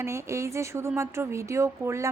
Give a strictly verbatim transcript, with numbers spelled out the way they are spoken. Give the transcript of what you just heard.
মানে এই যে শুধুমাত্র ভিডিও করলাম।